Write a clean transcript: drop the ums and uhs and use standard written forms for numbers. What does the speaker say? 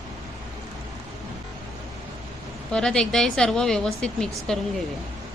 परत एकदा हे सर्व व्यवस्थित मिक्स करून घेऊया.